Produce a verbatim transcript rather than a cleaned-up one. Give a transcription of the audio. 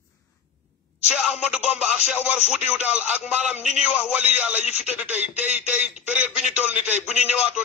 Cheikh Ahmadou Bamba ak Cheikh Omar Foutiyou Tall ak maanaam ñi ñuy wax wali yàlla yi fi tëdd tey tey tey période bi ñu toll ni tey bu ñu ñëwaatoon.